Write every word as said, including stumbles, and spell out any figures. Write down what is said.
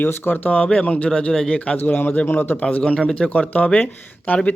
Use করতে হবে এবং জোড়া জোড়া যে কাজগুলো আমাদের মূলত পাঁচ ঘন্টার ভিতরে করতে হবে। তার ভিতরে।